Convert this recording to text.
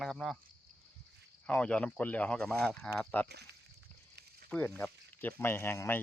นะครับเนาะ เฮาหยอดน้ำกรดแล้วเฮาก็มาหาตัดฟืนครับ เก็บไม้แห้งไม้